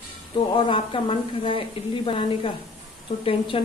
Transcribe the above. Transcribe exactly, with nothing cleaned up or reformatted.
तो और आपका मन कर रहा है इडली बनाने का, तो टेंशन।